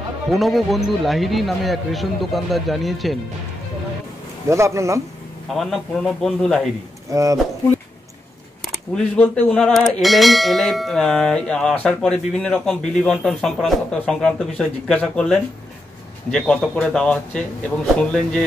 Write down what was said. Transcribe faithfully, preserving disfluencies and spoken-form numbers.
প্রণব বন্ধু লাহিড়ী নামে এক রেশন দোকানদার জানিয়েছেন। দাদা, আপনার নাম? আমার নাম প্রণব বন্ধু লাহিড়ী। পুলিশ বলতে ওনারা এলেন, এলে আসার পরে বিভিন্ন রকম বিলি বন্টন সংক্রান্ত সংক্রান্ত বিষয়ে জিজ্ঞাসা করলেন যে কত করে দেওয়া হচ্ছে, এবং শুনলেন যে।